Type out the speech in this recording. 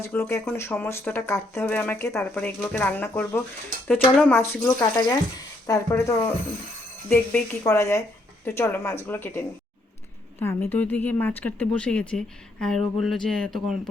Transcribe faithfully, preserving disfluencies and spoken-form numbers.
মাছগুলোকে এখন সমস্তটা কাটতে হবে আমাকে, তারপরে এগুলোকে রান্না করব। তো চলো মাছগুলো কাটা যায়, তারপরে তো দেখবেই কি করা যায়। তো চলো মাছগুলো কেটে নিই। তো আমি তো ওইদিকে মাছ কাটতে বসে গেছি, আর ও বললো যে এত গরম।